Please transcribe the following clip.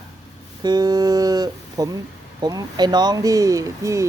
คือผมไอ้น้องที่